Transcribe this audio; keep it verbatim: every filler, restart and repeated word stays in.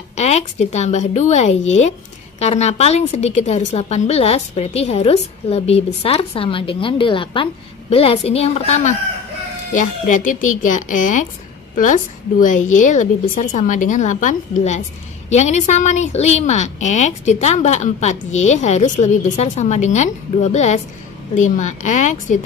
X ditambah dua Y, karena paling sedikit harus delapan belas, berarti harus lebih besar sama dengan delapan belas. Ini yang pertama. Ya, berarti tiga X plus dua Y lebih besar sama dengan delapan belas. Yang ini sama nih, lima X ditambah empat Y harus lebih besar sama dengan dua belas. lima X ditambah